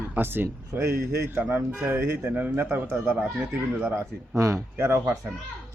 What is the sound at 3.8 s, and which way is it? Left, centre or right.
Speech, right.